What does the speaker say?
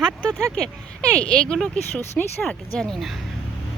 হাত তো থাকে। এই এগুলো কি শুশনি শাক জানি না।